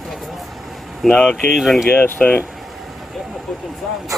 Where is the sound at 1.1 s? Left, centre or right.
Left.